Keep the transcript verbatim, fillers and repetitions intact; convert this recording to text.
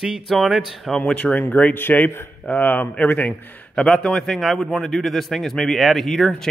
Seats on it, um, which are in great shape. Um, everything. About the only thing I would want to do to this thing is maybe add a heater.